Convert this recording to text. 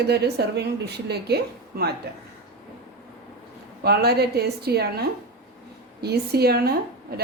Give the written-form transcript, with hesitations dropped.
ഇതൊരു സെർവിങ് ഡിഷിലേക്ക് മാറ്റാം. വളരെ ടേസ്റ്റിയാണ്, ഈസിയാണ്.